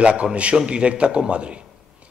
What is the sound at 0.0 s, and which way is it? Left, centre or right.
A man's voice, right.